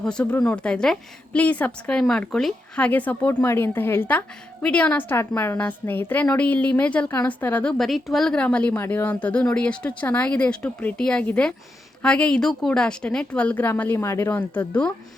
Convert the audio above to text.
ಹೊಸಬ್ರು ನೋಡ್ತಾ ಇದ್ದರೆ ಪ್ಲೀಸ್ ಸಬ್ಸ್ಕ್ರೈಬ್ ಮಾಡ್ಕೊಳ್ಳಿ, ಹಾಗೆ ಸಪೋರ್ಟ್ ಮಾಡಿ ಅಂತ ಹೇಳ್ತಾ ವಿಡಿಯೋನ ಸ್ಟಾರ್ಟ್ ಮಾಡೋಣ ಸ್ನೇಹಿತರೆ. ನೋಡಿ, ಇಲ್ಲಿ ಇಮೇಜಲ್ಲಿ ಕಾಣಿಸ್ತಾ ಇರೋದು ಬರೀ 12 ಗ್ರಾಮಲ್ಲಿ ಮಾಡಿರೋವಂಥದ್ದು. ನೋಡಿ, ಎಷ್ಟು ಚೆನ್ನಾಗಿದೆ, ಎಷ್ಟು ಪ್ರಿಟಿಯಾಗಿದೆ. ಹಾಗೆ ಇದು ಕೂಡ ಅಷ್ಟೇ 12 ಗ್ರಾಮಲ್ಲಿ ಮಾಡಿರೋ ಅಂಥದ್ದು.